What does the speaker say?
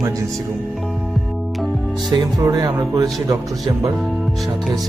Emergency room. Second ফ্লোরে আমরা করেছি ডক্টর চেম্বার, সাথে।